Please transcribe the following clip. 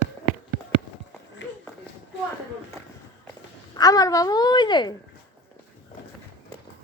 আমার বাবু ওই যে।